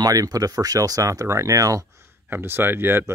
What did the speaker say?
I might even put a for sale sign out there right now. Haven't decided yet, but.